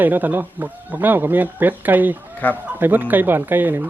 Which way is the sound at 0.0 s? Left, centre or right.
Right.